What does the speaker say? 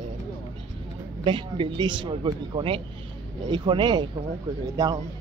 Beh, bellissimo il gol di Ikoné. Ikoné comunque dà un